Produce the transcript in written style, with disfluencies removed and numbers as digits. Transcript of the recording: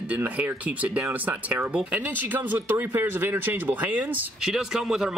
and the hair keeps it down. It's not terrible. And then she comes with three pairs of interchangeable hands. She does come with her